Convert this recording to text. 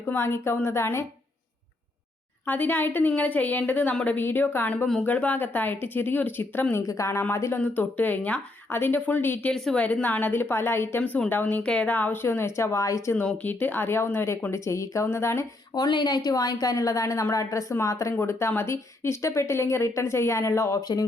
വാങ്ങിക്കാവുന്നതാണ്. അതിനായിട്ട് നിങ്ങൾ ചെയ്യേണ്ടത്, നമ്മുടെ വീഡിയോ കാണുമ്പോൾ മുകൾ ഭാഗത്തായിട്ട് ചെറിയൊരു ചിത്രം നിങ്ങൾക്ക് കാണാം. അതിലൊന്ന് തൊട്ട് കഴിഞ്ഞാൽ അതിന്റെ ഫുൾ ഡീറ്റെയിൽസ് വരുന്നതാണ്. അതിൽ പല ഐറ്റംസും ഉണ്ടാവും. നിങ്ങൾക്ക് ഏതാ ആവശ്യമെന്ന് വെച്ചാൽ വായിച്ച് നോക്കിയിട്ട് അറിയാവുന്നവരെ കൊണ്ട് ചെയ്യിക്കാവുന്നതാണ്. ഓൺലൈനായിട്ട് വാങ്ങിക്കാനുള്ളതാണ്. നമ്മുടെ അഡ്രസ്സ് മാത്രം കൊടുത്താൽ മതി. ഇഷ്ടപ്പെട്ടില്ലെങ്കിൽ റിട്ടേൺ ചെയ്യാനുള്ള ഓപ്ഷനും.